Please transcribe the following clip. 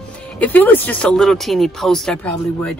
If it was just a little teeny post, I probably would.